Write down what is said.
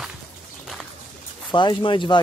Faz mais devagar.